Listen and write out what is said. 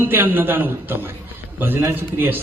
ते अन्नदान उत्तम आहे. भजनाची क्रिया.